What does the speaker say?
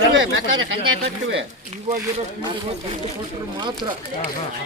ಬೇಕಾದ್ರೆ ಕಂದಾಯ ಕಟ್ಟುವೆ. ಇವಾಗಿರೋ ದುಡ್ಡು ಕೊಟ್ಟರು ಮಾತ್ರ.